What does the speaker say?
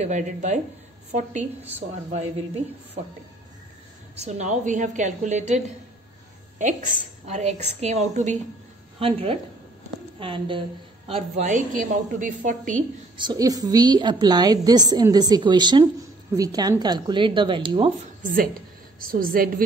Divided by 40, so our y will be 40. So now we have calculated x. Our x came out to be 100 and our y came out to be 40. So if we apply this in this equation, we can calculate the value of z. So z will